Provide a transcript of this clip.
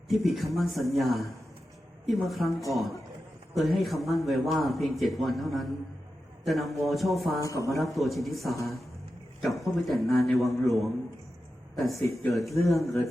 ที่ผิดคำมั่นสัญญา ที่เมื่อครั้งก่อนเคยให้คำมั่นไว้ว่าเพียง7 วันเท่านั้น จะนำวอช่อฟ้ากลับมารับตัวชินทิสา กลับเข้าไปแต่งงานในวังหลวง แต่สิทธิ์เกิดเรื่องเกิด